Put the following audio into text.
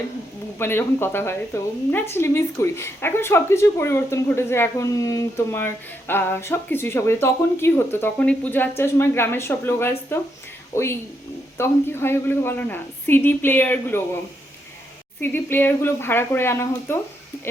মানে যখন কথা হয় তো ন্যাচারালি মিস করি। এখন সব কিছুর পরিবর্তন ঘটেছে, এখন তোমার সব কিছুই সব কিছু। তখন কি হতো, তখন এই পুজো আচ্চার সময় গ্রামের সব লোক আসতো, ওই তখন কি হয় ওগুলোকে বলো না, সিডি প্লেয়ারগুলো ভাড়া করে আনা হতো।